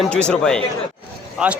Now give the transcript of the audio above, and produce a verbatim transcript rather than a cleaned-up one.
पंचवीस रुपये.